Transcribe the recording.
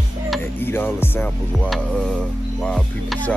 and eat all the samples while people shop.